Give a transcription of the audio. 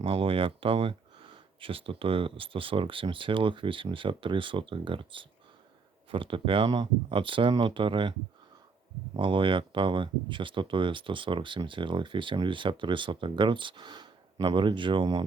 Малої октави частотою 147,83 Гц. Фортепіано АЦ нота ре малої октави частотою 147,83 Гц на бриджевому.